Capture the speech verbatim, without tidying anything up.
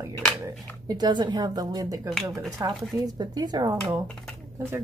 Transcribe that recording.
Get rid of it. It doesn't have the lid that goes over the top of these, but these are all, those are